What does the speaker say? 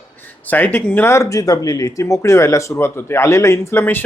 सायटिक nerve जी दबलेली आहे ती मोकळी व्हायला सुरुवात होते. आलेलं इन्फ्लमेशन.